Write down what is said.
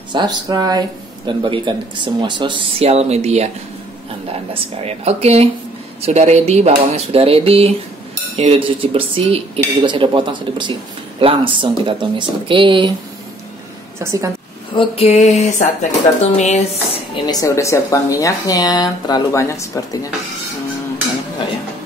Subscribe dan bagikan ke semua sosial media Anda-anda sekalian. Oke, sudah ready, bawangnya sudah ready. Ini udah dicuci bersih, ini juga saya udah potong, sudah bersih. Langsung kita tumis. Oke, saksikan. Oke, saatnya kita tumis. Ini saya udah siapkan minyaknya, terlalu banyak sepertinya. Banyak enggak ya?